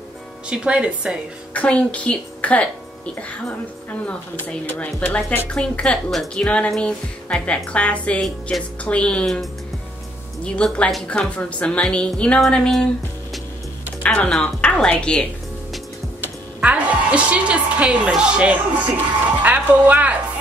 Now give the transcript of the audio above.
She played it safe. Clean, cute cut. I don't know if I'm saying it right, but like that clean cut look, you know what I mean? Like that classic, just clean. You look like you come from some money, you know what I mean? I don't know. I like it. She just K Michelle. Apple Watts.